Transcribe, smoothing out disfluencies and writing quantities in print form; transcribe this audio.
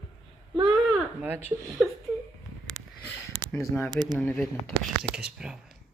Ма! Бачите? Не знаю, видно, не видно, так що таке справи.